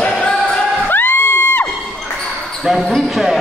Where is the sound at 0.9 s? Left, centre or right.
Left.